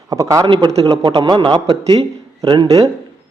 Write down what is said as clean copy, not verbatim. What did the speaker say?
அப்போ காரணிப்படுத்துகளை போட்டோம்னா 42.